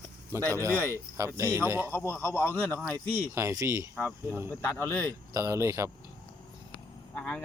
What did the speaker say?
มัน ได้เรื่อยๆ ครับ ฟรี ได้เรื่อยๆ เขาบ่เอาเงิน เขาให้ฟรี ให้ฟรี ครับ ไปตัดเอาเลย ตัดเอาเลยครับ อาหาร